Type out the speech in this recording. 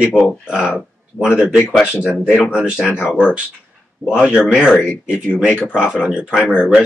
People, one of their big questions, and they don't understand how it works. While you're married, if you make a profit on your primary